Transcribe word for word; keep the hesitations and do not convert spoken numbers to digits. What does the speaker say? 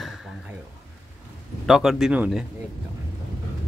पङ्खै हो। टक्कर दिनुहुने। एकदम।